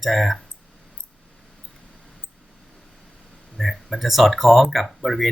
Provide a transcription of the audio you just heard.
จะสอดคล้องกับบริเวณ